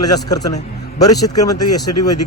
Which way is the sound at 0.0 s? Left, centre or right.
Centre.